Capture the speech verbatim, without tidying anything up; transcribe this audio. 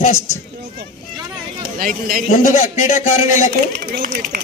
First ముందుగా క్రీడాకారిణులకు.